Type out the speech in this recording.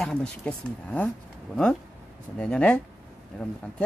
한번 심겠습니다. 자, 이거는 그래서 내년에 여러분들한테.